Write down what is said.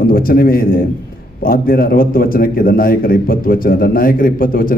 ಒಂದು ವಚನವೇ ಇದೆ. ಆದ್ಯರ 60 ವಚನಕ್ಕೆ ದಣ್ಣಾಯಕರ 20 ವಚನ, ದಣ್ಣಾಯಕರ 20 ವಚನ.